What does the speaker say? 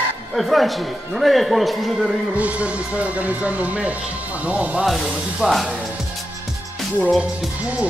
Ehi Franci, non è che con la scusa del Ring Rooster mi stai organizzando un match? Ma no Mario, ma ti pare? Sicuro? Sicuro.